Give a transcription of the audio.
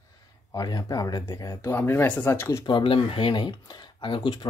और यहाँ पे अपडेट देखा है। तो अपडेट में ऐसा सच कुछ प्रॉब्लम है नहीं। अगर कुछ